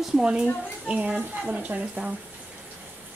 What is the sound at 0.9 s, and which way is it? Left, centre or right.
Speech, right.